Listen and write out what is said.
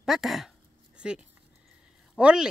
Vaca. Sí. Orle.